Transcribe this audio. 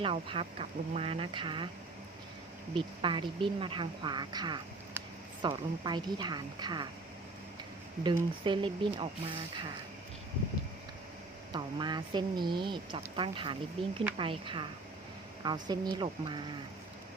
เราพับกลับลงมานะคะ บิดปลายริบบิ้นมาทางขวาค่ะ สอดลงไปที่ฐานค่ะ ดึงเส้นริบบิ้นออกมาค่ะ ต่อมาเส้นนี้จับตั้งฐานริบบิ้นขึ้นไปค่ะ เอาเส้นนี้หลบมา